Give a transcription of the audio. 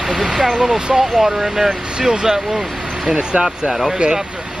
It's got a little salt water in there and it seals that wound. And it stops that, okay. It stops it.